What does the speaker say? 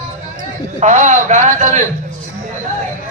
हा, गाणं चालू आहे.